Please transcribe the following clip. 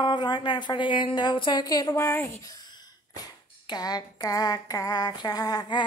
Nightmare Freddy and they'll take it away.